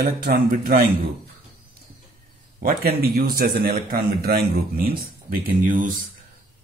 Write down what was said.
Electron withdrawing group. What can be used as an electron withdrawing group means we can use